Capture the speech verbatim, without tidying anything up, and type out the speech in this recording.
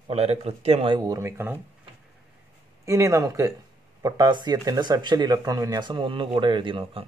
വളരെ കൃത്യമായി ഓർമ്മിക്കണം. ഇനി നമുക്ക് പൊട്ടാസ്യത്തിന്റെ സബ്ഷെൽ ഇലക്ട്രോൺ വിന്യാസം ഒന്നുകൂടെ എഴുതി നോക്കാം.